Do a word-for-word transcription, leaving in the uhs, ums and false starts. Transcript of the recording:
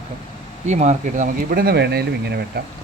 ഈ മാർക്കിട്ട് നമുക്ക് ഇവിടുന്ന് വേണേലും ഇങ്ങനെ വെട്ടാം.